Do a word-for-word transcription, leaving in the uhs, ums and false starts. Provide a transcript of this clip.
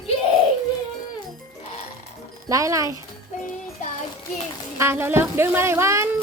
ได้อะไร อ่ะ เร็วๆ ดึงมาเลย one.